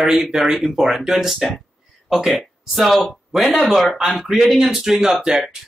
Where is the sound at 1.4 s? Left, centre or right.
Centre.